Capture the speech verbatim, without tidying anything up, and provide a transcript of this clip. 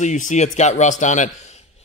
You see it's got rust on it.